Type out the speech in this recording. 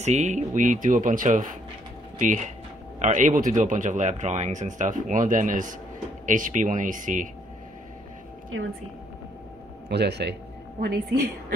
We are able to do a bunch of lab drawings and stuff. One of them is HbA1c. A1C. What did I say? 1AC.